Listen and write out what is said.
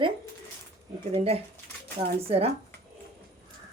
നമുക്കിതിന്റെ കാണിച്ചു തരാം.